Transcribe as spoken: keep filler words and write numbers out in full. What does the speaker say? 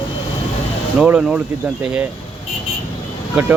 ನೋಡು ನೋಡುತ್ತಿದ್ದಂತೆಯೇ ಕಟೋ.